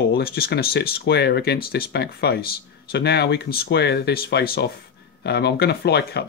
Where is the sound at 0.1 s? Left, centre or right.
Left.